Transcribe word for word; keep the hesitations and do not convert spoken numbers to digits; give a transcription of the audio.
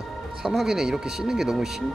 사마귀는 이렇게 씻는 게 너무 신기.